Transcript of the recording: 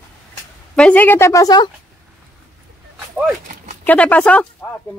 Pues sí, ¿qué te pasó? ¿Qué te pasó? Ah, que me